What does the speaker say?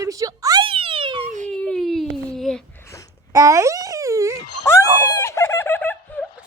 Bir şey. Ay! Ay! Ay!